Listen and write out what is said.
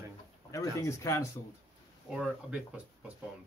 Everything is cancelled. Or a bit postponed.